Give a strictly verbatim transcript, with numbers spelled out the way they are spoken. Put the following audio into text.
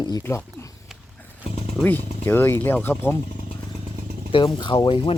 อีกรอบ อุ้ยเจออีกแล้วครับผม เติมเข่าไอ้หัว